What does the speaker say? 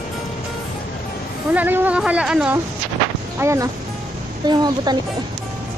Wala na yung mga hala ano. Ayan ah. Ito yung mga botanika.